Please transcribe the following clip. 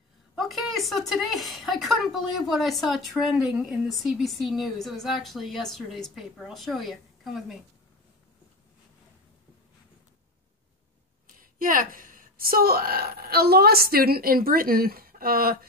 Okay, so today I couldn't believe what I saw trending in the CBC News. It was actually yesterday's paper. I'll show you. Come with me. Yeah, so a law student in Britain